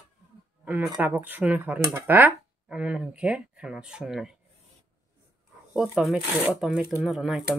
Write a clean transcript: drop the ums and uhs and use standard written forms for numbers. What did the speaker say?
Omo tabok sungnai horni bata, omono hinkhe khana sungnai. O tomato, o tomato no rwnai.